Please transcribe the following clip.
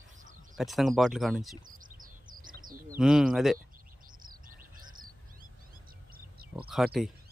ఖచ్చితంగా బాటిల్ కాడ నుంచి. అదే ఒకటి.